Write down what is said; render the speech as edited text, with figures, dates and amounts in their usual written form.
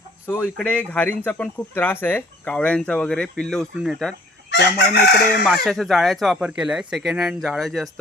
So इकडे घारींचा पण खूप त्रास आहे, कावळ्यांचा वगैरे, पिल्लं उचलून येतात. त्यामुळे मी इकडे माशाच्या जाळ्याचा वापर केला आहे. सेकंड हँड जाळं जे असतं.